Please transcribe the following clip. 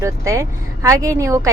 ಇರುತ್ತೆ. ಹಾಗೆ ನೀವು.